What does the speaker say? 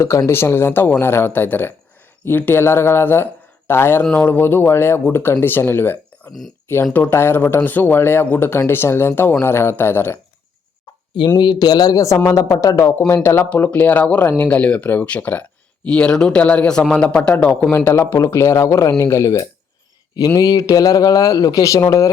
Condition ಇದೆ ಅಂತ owner ಹೇಳ್ತಾ ಇದ್ದಾರೆ. ಈ ಟೇಲರ್ಗಳದ ಟೈರ್ ನೋಡ್ಬೋದು, ಒಳ್ಳೆಯ ಗುಡ್ ಕಂಡೀಷನ್ ಇಲ್ಲಿವೆ. ಎಂಟು ಟೈರ್ ಬಟನ್ಸು ಒಳ್ಳೆಯ ಗುಡ್ ಕಂಡೀಷನ್ ಇದೆ ಅಂತ ಓನರ್ ಹೇಳ್ತಾ ಇದ್ದಾರೆ. ಇನ್ನು ಈ ಟೇಲರ್ಗೆ ಸಂಬಂಧಪಟ್ಟ ಡಾಕ್ಯುಮೆಂಟ್ ಎಲ್ಲ ಫುಲ್ ಕ್ಲಿಯರ್ ಹಾಗೂ ರನ್ನಿಂಗ್ ಅಲ್ಲಿವೆ ಪ್ರಿಯ ವೀಕ್ಷಕರೇ. ಈ ಎರಡು ಟೇಲರ್ಗೆ ಸಂಬಂಧಪಟ್ಟ ಡಾಕ್ಯುಮೆಂಟ್ ಎಲ್ಲ ಫುಲ್ ಕ್ಲಿಯರ್ ಹಾಗೂ ರನ್ನಿಂಗ್ ಅಲ್ಲಿವೆ. ಇನ್ನು ಈ ಟೇಲರ್ಗಳ ಲೊಕೇಶನ್ ನೋಡಿದ್ರೆ.